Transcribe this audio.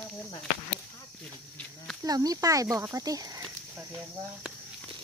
เพิ่นมาสิเฮ็ดทางขึ้นนะ เรามีป้ายบอกว่าติ แสดงว่า